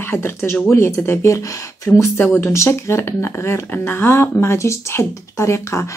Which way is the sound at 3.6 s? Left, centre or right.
Left.